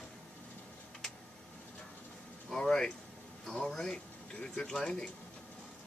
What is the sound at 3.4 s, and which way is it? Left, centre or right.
Speech, centre.